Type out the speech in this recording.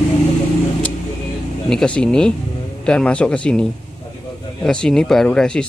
Ini ke sini dan masuk ke sini. Ke sini baru resistor.